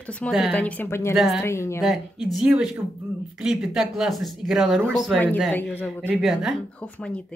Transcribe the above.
Кто смотрит, они всем подняли настроение. Да, и девочка в клипе так классно играла роль свою. Да. Ее зовут. Ребят, а? Хофманита.